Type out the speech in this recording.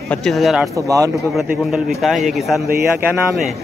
25,852 रुपये प्रति क्विंटल बिका है। ये किसान भैया, क्या नाम है?